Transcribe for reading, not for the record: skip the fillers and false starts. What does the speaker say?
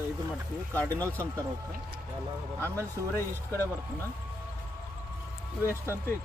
ಇದು ಮಾಡ್ತೀವಿ, ಕಾರ್ಡಿನಲ್ಸ್ ಅಂತಾರೆ ಅವಕ್ಕೆ. ಆಮೇಲೆ ಸೂರ್ಯ ಈಸ್ಟ್ ಕಡೆ ಬರ್ತಾನೆ, ವೆಸ್ಟ್ ಅಂತ.